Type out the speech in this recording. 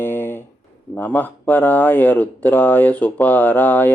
నమః పరాయ రుద్రాయ సుపారాయ.